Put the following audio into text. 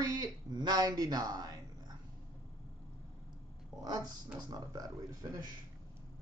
399. Well, that's not a bad way to finish.